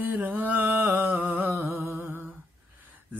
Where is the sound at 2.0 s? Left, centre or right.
Right.